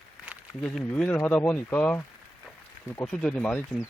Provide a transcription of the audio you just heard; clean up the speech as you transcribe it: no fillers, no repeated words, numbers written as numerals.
이게 지금 유인을 하다 보니까 지금 고추들이 많이 좀